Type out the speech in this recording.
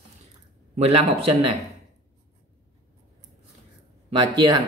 15 học sinh này mà chia thành.